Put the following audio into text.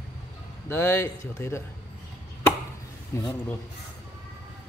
Đây, chỉ có thế thôi. Một nốt một đôi.